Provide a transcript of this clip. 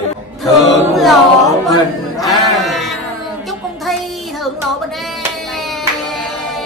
Thượng lộ bình an. Chúc con Thi thượng lộ bình an.